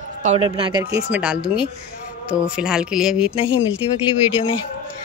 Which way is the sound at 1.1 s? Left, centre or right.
Centre.